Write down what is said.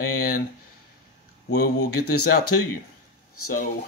and we will get this out to you. So.